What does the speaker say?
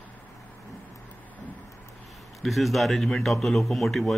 This is the arrangement of the locomotive.